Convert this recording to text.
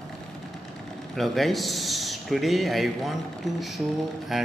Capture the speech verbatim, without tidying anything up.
Hello guys, today I want to show.